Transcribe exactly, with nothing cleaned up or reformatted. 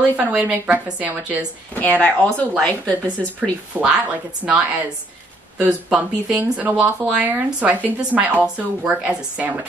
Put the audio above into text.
Really fun way to make breakfast sandwiches, and I also like that this is pretty flat, like it's not as those bumpy things in a waffle iron, so I think this might also work as a sandwich.